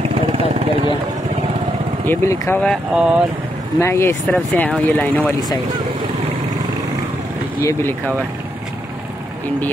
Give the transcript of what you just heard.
लड़का किधर गया, ये भी लिखा हुआ है। और मैं ये इस तरफ से आया हूँ, ये लाइनों वाली साइड, ये भी लिखा हुआ है इंडिया।